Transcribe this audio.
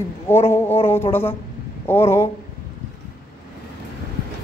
और हो, और हो, थोड़ा सा और हो।